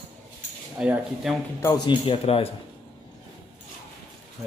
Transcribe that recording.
Aí aqui tem um quintalzinho aqui atrás, ó.